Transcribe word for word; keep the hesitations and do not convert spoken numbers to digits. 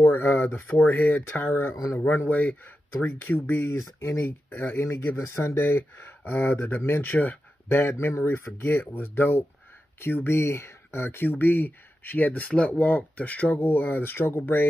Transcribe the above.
Uh, the forehead, Tyra on the runway, three Q Bs, any uh, any given Sunday. Uh, the dementia, bad memory, forget was dope. Q B, uh, Q B, she had the slut walk, the struggle, uh, the struggle braid.